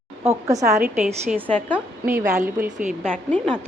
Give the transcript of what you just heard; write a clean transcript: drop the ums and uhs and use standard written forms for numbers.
ఒక్కసారి టేస్ట్ చేశాక మీ వాల్యుబుల్ ఫీడ్బ్యాక్ని నాతో.